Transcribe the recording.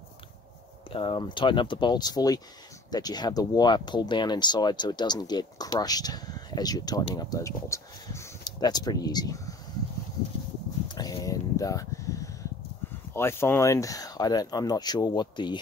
tighten up the bolts fully, that you have the wire pulled down inside so it doesn't get crushed as you're tightening up those bolts. That's pretty easy. And I find, I'm not sure what the